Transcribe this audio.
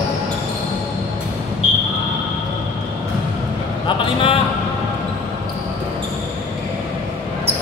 8-5.